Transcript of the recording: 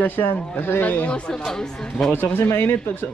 Yan. Kasi Pag-uso pa uso. Bauso kasi mainit pag.